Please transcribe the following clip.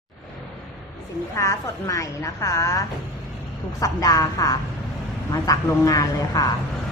สินค้าสดใหม่นะคะ ทุกสัปดาห์ค่ะ มาจากโรงงานเลยค่ะ